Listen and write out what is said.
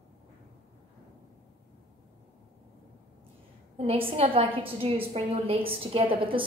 The next thing I'd like you to do is bring your legs together, but this